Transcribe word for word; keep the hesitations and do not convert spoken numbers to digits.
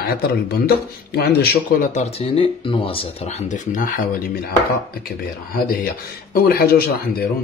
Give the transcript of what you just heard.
عطر البندق، وعندي chocolat à tartiner noisette راح نضيف منها حوالي ملعقة كبيرة. هذه هي أول حاجة واش راح نديرو.